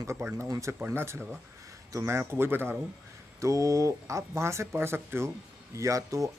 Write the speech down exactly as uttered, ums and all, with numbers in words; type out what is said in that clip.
उनका पढ़ना, उनसे पढ़ना अच्छा लगा, तो मैं आपको वही बता रहा हूँ। तो आप वहाँ से पढ़ सकते हो, या तो।